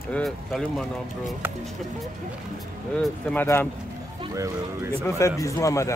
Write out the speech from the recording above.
Salut mon nom, bro. C'est madame. Ouais, Je peux faire bisous à madame.